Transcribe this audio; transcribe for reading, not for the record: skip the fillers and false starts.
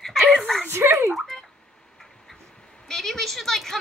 It's tree. Maybe we should like come.